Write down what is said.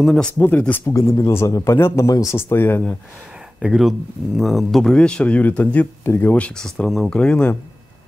Он на меня смотрит испуганными глазами. Понятно мое состояние. Я говорю: «Добрый вечер, Юрий Тандит, переговорщик со стороны Украины.